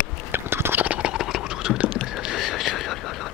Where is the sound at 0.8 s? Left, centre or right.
Right.